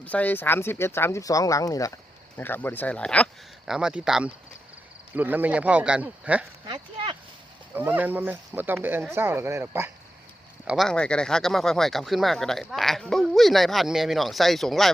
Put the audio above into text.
ใส่31 32หลังนี่แหละนะครับบ่ได้ใส่หลายเอามาติดตาม หลุดน้ำเมยพ่อกันฮะ หาเชือก บ่แม่นบ่แม่นบ่ต้องไปแอนเศร้าหรอกก็ได้ดอกไป เอาว่างไว้ก็ได้ครับก็มาค่อยๆกลับขึ้นมาก็ได้ไปบุ้ยนายพานแม่พี่น้องใส่ส่งไล่